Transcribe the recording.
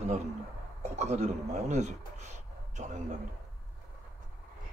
なるんだよ。コクが出るのマヨネーズじゃねえんだけど。